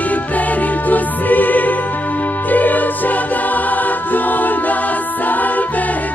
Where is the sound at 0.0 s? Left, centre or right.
Left.